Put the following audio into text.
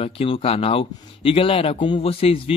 Aqui no canal. E galera, como vocês viram.